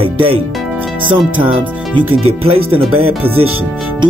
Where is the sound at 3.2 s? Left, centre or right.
Centre.